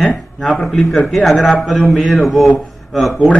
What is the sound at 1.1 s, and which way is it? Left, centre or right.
A man's voice, centre.